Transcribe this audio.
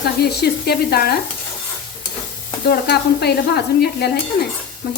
काही शिजते बी डाळ. दोडका आपण पहिलं भाजून घेतलेला आहे का नाही, मग.